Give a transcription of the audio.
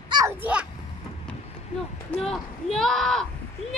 Oh yeah! No, no, no!